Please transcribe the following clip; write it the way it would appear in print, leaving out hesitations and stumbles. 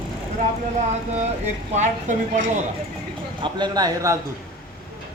तर आपल्याला आज एक पार्ट कमी पडला होता. आपल्याकडे आहे राजदूत.